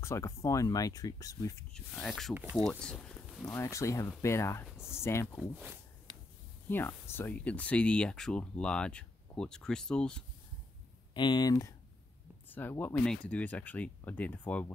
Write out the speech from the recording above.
Looks like a fine matrix with actual quartz. And I actually have a better sample here, so you can see the actual large quartz crystals. And so what we need to do is actually identify what